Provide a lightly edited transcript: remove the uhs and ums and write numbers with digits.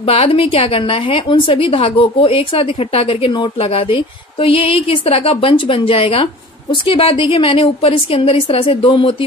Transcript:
बाद में क्या करना है, उन सभी धागों को एक साथ इकट्ठा करके नोट लगा दें तो ये एक इस तरह का बंच बन जाएगा। उसके बाद देखिए मैंने ऊपर इसके अंदर इस तरह से दो मोती